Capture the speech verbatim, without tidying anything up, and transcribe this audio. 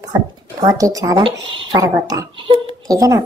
बहुत बहुत ही ज़्यादा फ़र्क होता है, ठीक है ना।